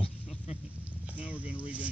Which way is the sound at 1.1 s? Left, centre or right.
Right.